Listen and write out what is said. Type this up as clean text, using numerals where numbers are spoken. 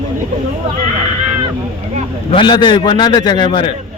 വല്ലാതെ പൊന്നാന്റെ ചങ്ങായിമാരെ.